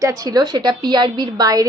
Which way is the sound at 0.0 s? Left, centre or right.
Right.